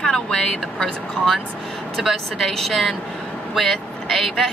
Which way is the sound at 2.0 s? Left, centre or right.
Centre.